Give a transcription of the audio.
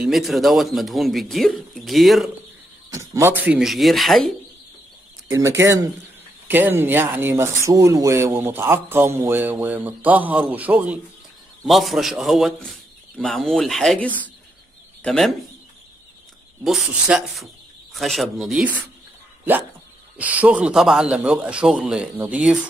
المتر دوت مدهون بالجير، جير مطفي مش جير حي. المكان كان يعني مغسول ومتعقم ومتطهر وشغل مفرش اهوت معمول حاجز، تمام. بصوا السقف خشب نظيف. لا الشغل طبعا لما يبقى شغل نظيف.